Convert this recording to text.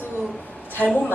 잘못.